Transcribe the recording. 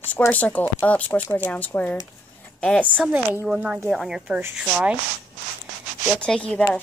Square, circle, up, square, square, down, square. And it's something that you will not get on your first try. It'll take you about a